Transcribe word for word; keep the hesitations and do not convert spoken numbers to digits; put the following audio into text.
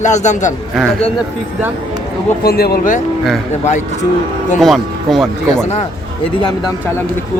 Last দাম চান, হ্যাঁ। ফিক্স দাম, তবুও ফোন দিয়ে বলবে হ্যাঁ। যে ভাই কিছু কম কমান কমান। কমান। ঠিক আছে না? এদিকে আমি দাম চাইলাম যদি।